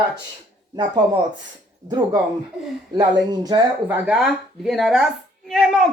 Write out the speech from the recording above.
Na pomoc drugą lalę ninja. Uwaga, dwie na raz. Nie mogę.